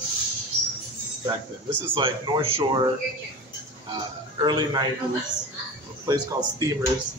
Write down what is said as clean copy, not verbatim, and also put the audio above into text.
Back then. This is like North Shore, early 90s, a place called Steamers.